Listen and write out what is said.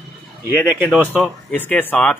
ये देखें दोस्तों, इसके साथ।